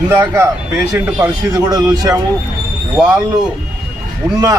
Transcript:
ఇందాక పేషెంట్ పరిస్థితి కూడా చూసాము. వాళ్ళు ఉన్న